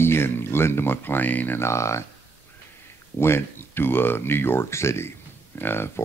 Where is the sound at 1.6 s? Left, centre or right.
Left.